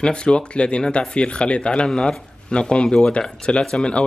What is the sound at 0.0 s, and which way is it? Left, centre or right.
Speech, left.